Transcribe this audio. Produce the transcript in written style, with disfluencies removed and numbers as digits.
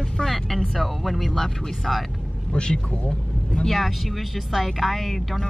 Front, and so when we left, we saw it. Was she cool? Yeah, she was just like, I don't know.